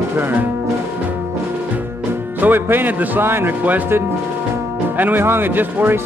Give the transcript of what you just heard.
Turn. So we painted the sign requested, and we hung it just where he